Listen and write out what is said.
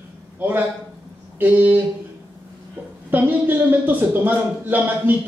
Ahora, también, ¿qué elementos se tomaron? La magnitud.